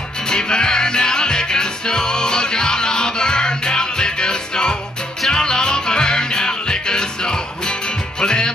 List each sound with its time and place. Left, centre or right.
0.3 s music: left